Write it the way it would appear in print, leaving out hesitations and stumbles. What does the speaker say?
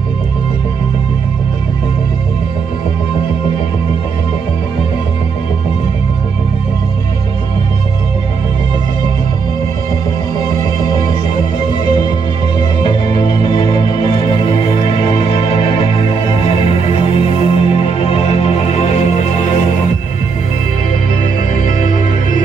(no speech)